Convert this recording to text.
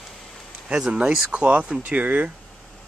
Has a nice cloth interior.